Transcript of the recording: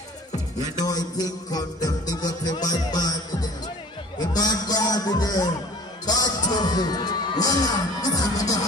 You know I think come them big up the bad Barbie there. The bad Barbie there. Bad Tofu. Voila.